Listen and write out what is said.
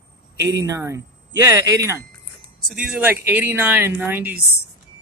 89. Yeah, 89. So these are like 89 and 90s.